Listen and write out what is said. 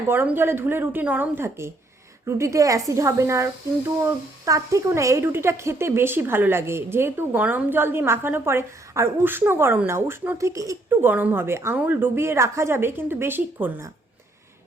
গরম জলে ধুলে রুটি নরম থাকে, রুটিতে অ্যাসিড হবে না। কিন্তু তার থেকেও না এই রুটিটা খেতে বেশি ভালো লাগে, যেহেতু গরম জল দিয়ে মাখানো পরে। আর উষ্ণ গরম না, উষ্ণ থেকে একটু গরম হবে, আঙুল ডুবিয়ে রাখা যাবে কিন্তু বেশিক্ষণ না।